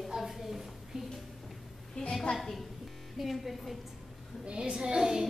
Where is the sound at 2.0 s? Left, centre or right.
Left.